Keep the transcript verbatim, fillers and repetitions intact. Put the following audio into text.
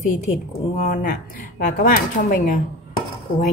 Phi thịt cũng ngon ạ. Và các bạn cho mình củ hành.